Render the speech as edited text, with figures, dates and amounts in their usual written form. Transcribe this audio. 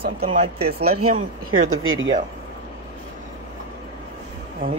Something like this. Let him hear the video. And